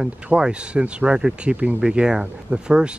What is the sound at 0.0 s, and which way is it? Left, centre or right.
Speech, centre.